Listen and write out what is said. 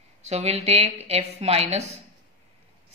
So we'll take F minus.